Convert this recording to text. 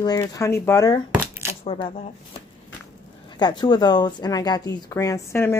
Layers honey butter. I swear by that. I got two of those, and I got these grand cinnamon.